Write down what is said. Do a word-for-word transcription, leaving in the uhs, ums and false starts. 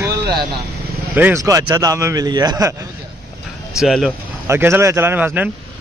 बोल रहा है ना भाई, इसको अच्छा दाम में मिल गया। चलो, और कैसा लगा चलाने में हसनैन?